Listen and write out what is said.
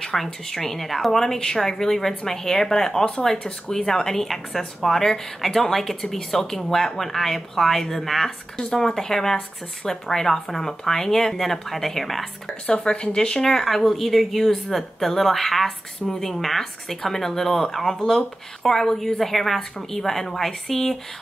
Trying to straighten it out. I want to make sure I really rinse my hair, but I also like to squeeze out any excess water. I don't like it to be soaking wet when I apply the mask. I just don't want the hair mask to slip right off when I'm applying it, and then apply the hair mask. So for conditioner, I will either use the little Hask smoothing masks. They come in a little envelope, or I will use a hair mask from Eva NYC,